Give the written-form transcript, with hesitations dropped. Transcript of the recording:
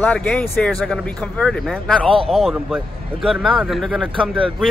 A lot of gainsayers are going to be converted, man. Not all of them, but a good amount of them. They're going to come to